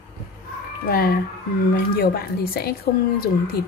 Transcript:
Và nhiều bạn thì sẽ không dùng thịt.